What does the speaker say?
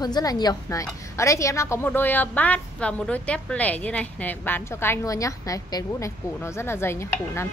Hơn rất là nhiều. Đấy. Ở đây thì em đang có một đôi bát và một đôi tép lẻ như này, này bán cho các anh luôn nhá. Đấy, cái gút này củ nó rất là dày nhá, củ nam.